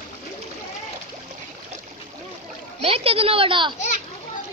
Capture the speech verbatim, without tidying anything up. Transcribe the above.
मैं कितना बड़ा।